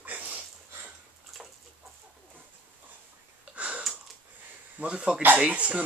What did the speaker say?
Motherfucking Nate's gonna.